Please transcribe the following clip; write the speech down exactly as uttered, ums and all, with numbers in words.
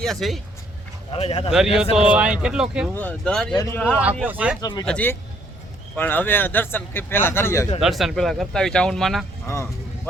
છે. દરિયો તો અહીં કેટલો છે? દરિયો તો બહુ આઘો છે હજી, પણ હવે દર્શન કે પેલા કરી આવી. દર્શન પેલા કરતા આવી ચાઉંડમાના. હા.